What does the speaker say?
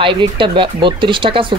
হাইব্রিডটা 32 টাকা।